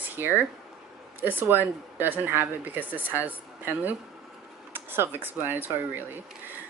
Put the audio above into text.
Here. This one doesn't have it because this has pen loop. Self-explanatory, really.